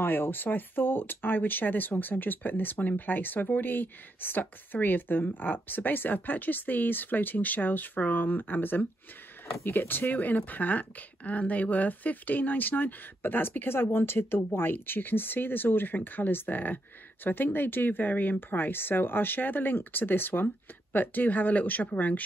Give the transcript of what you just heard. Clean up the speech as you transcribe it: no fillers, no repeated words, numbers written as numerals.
Aisle. So I thought I would share this one because I'm just putting this one in place. So I've already stuck three of them up. So basically I've purchased these floating shelves from Amazon. You get two in a pack and they were $15.99, but that's because I wanted the white. You can see there's all different colours there. So I think they do vary in price. So I'll share the link to this one, but do have a little shop around.